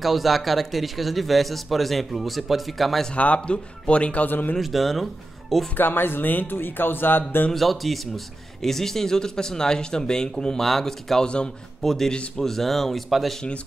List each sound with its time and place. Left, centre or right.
0.0 s speech: centre
3.3 s speech: left
4.3 s speech: left
4.6 s speech: centre
5.8 s speech: left
7.5 s speech: centre; by 11.5 s left
11.8 s speech: centre